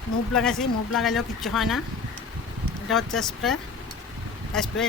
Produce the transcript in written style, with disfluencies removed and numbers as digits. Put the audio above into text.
Move লাগাইছি, move লাগাইলেও কিচ্ছু হয় না। এটা হচ্ছে স্প্রে। স্প্রে।